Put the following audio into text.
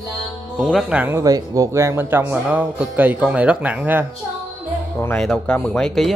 Cũng rất nặng quý vị, ruột gan bên trong là nó cực kỳ, con này rất nặng ha. Con này đâu cả mười mấy ký.